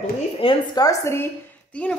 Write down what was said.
Belief in scarcity. The universe.